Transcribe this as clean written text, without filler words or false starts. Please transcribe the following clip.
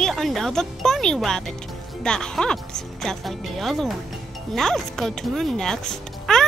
Another bunny rabbit that hops just like the other one. Now let's go to the next.